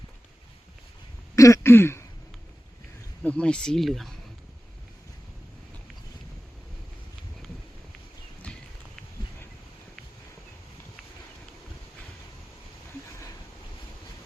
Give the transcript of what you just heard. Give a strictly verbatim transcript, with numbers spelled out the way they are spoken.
ดอกไม้สีเหลือง